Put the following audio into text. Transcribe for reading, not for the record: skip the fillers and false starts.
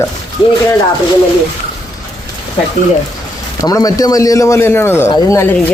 ഈ നിൽക്കണുണ്ട് ആഫ്രിക്കൻ മല്ലി ചട്ടിയില്. നമ്മുടെ മറ്റേ മല്ലിയില പോലെ തന്നെയാണോ ഇത്? അത് നല്ല രുചി.